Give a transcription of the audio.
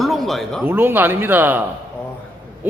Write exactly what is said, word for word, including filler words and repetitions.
놀러 온 거 아이가? 놀러 온 거 아닙니다. 아.